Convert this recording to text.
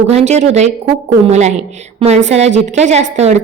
दोघांचे हृदय खूप कोमल आहे. माणसाला जितक्या जास्त.